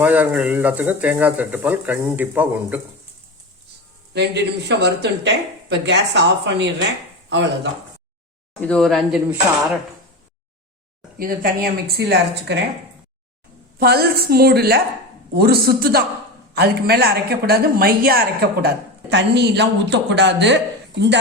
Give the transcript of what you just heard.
சமாச்சாரங்கள் எல்லாத்துக்கும் தேங்காய் தட்டுப்பால் கண்டிப்பாக உண்டு. 2 நிமிஷம் வறுத்துட்டேன். இப்போ கேஸ் ஆஃப் பண்ணிடுறேன். அவ்வளோதான். இது ஒரு 5 நிமிஷம் ஆறட்டும். இதை தனியாக மிக்சியில் அரைச்சிக்கிறேன். பல்ஸ் மூடில் ஒரு சுத்து தான், அதுக்கு மேலே அரைக்கக்கூடாது. மையாக அரைக்கக்கூடாது, தண்ணியெல்லாம் ஊற்றக்கூடாது. இந்த